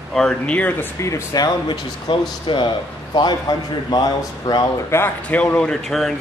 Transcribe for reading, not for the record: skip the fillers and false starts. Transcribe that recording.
are near the speed of sound, which is close to 500 miles per hour. The back tail rotor turns